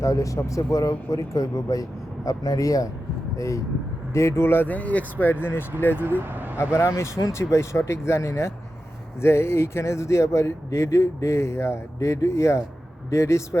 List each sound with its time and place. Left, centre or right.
0.0 s speech: left
6.1 s speech: right
6.7 s speech: left